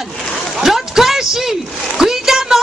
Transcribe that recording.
რომ თქვენში გვინდა.